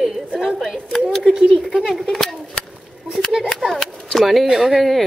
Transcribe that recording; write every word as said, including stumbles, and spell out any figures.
Semua, semua ke kiri, ke kanan, ke kanan. Musuh telah datang. Macam mana ni nak makan ni?